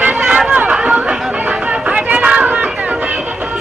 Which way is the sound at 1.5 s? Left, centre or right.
Right.